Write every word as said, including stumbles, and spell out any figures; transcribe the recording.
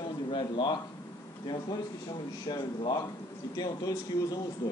De red lock, tem autores que chamam de shared lock e tem autores que usam os dois.